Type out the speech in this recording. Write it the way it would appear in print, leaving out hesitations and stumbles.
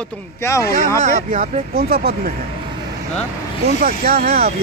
तुम क्या हो यहाँ पे? आप यहाँ पे कौन सा पद में है? हाँ? कौन सा क्या है आप?